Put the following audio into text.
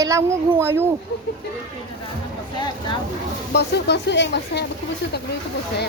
เรางึกหัวอยู่ บ่ซื้อ บ่ซื้อเองบ่แซ่บ บ่คือบ่ซื้อตะลุยก็บ่แซ่บ